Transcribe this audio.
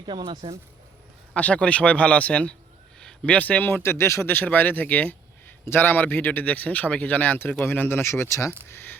কেমন আছেন? আশা করি সবাই ভালো আছেন। বিয়ার্স, এই মুহূর্তে দেশ ও দেশের বাইরে থেকে যারা আমার ভিডিওটি দেখছেন সবাইকে জানাই আন্তরিক অভিনন্দন ও শুভেচ্ছা।